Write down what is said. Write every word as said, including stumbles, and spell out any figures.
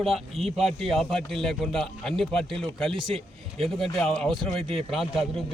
కూడా ఈ పార్టీ ఆ పార్టీ లేకుండా అన్ని పార్టీలు కలిసి, ఎందుకంటే అవ- అవసరమైతే ఈ ప్రాంత అభివృద్ధి.